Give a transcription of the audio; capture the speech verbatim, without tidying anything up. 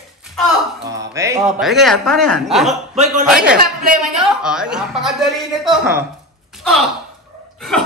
Oh! Okay. Oh, Ay, kaya, paano yan? Ah? Boy, call Okay. Ito ba problema nyo? Okay. Napakadali nito. Oh. Oh!